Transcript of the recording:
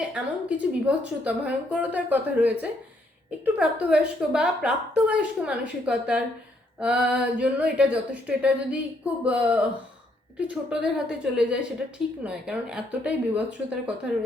এমন কিছু বীভৎসতা, ভয়ঙ্করতার কথা রয়েছে, একটু প্রাপ্তবয়স্ক বা প্রাপ্তবয়স্ক মানসিকতার জন্য এটা যথেষ্ট। এটা যদি খুব একটু ছোটদের হাতে চলে যায় সেটা ঠিক নয়, কারণ এতটাই বীভৎসতার কথা রয়েছে।